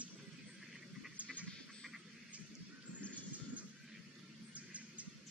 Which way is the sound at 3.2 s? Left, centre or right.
Right.